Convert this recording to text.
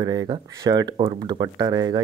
रहेगा, शर्ट और दुपट्टा रहेगा।